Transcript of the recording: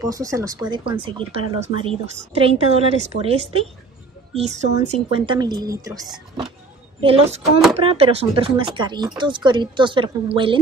Esposo se los puede conseguir para los maridos. $30 por este y son 50 mililitros. Él los compra, pero son perfumes caritos, caritos, pero huelen.